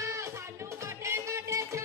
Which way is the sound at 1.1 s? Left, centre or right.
Right.